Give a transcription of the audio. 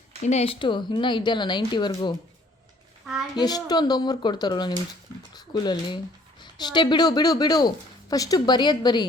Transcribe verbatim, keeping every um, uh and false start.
ಇನ್ನು ಎಷ್ಟು? ಇನ್ನೂ ಇದೆಯಲ್ಲ ನೈಂಟಿವರೆಗೂ. ಎಷ್ಟೊಂದು ಹೋಮ್ವರ್ಕ್ ಕೊಡ್ತಾರಲ್ಲ ನಿಮ್ಮ ಸ್ಕೂಲಲ್ಲಿ. ಅಷ್ಟೇ ಬಿಡು ಬಿಡು ಬಿಡು, ಫಸ್ಟು ಬರೆಯೋದು ಬರಿ.